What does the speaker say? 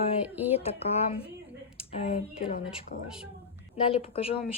І така пільоночка ось. Далі покажу вам.